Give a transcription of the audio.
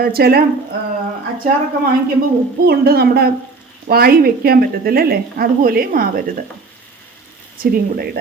ചില അച്ചാറൊക്കെ വാങ്ങിക്കുമ്പോൾ ഉപ്പ് കൊണ്ട് നമ്മുടെ വായി വെക്കാൻ പറ്റത്തില്ല അല്ലേ, അതുപോലെയും ആവരുത്. ഇച്ചിരിയും കൂടെ ഇടാം.